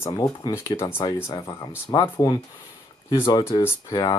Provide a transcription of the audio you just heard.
Es am Notebook nicht geht, dann zeige ich es einfach am Smartphone. Hier sollte es per